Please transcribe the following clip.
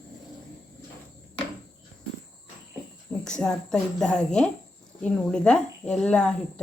Mix ಆಗ್ತಾ ಇದ್ದ ಹಾಗೆ ಇನ್ನು ಉಳಿದ ಎಲ್ಲ ಹಿಟ್ಟನ್ನು.